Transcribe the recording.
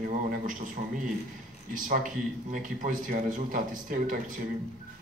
Nivou nego što smo mi i svaki neki pozitivan rezultat iz te utakmice bi